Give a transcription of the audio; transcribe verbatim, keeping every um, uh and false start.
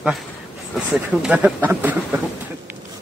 Sekundę na drugą.